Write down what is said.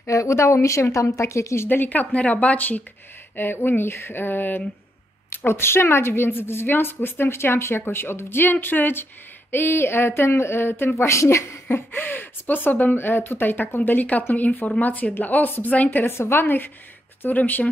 Udało mi się tam taki jakiś delikatny rabacik u nich otrzymać, więc w związku z tym chciałam się jakoś odwdzięczyć i tym właśnie sposobem tutaj taką delikatną informację dla osób zainteresowanych, którym się